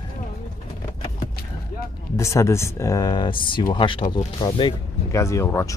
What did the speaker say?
238 ҳазор пробег, гази евро.